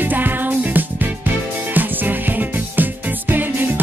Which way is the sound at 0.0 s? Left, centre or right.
Right.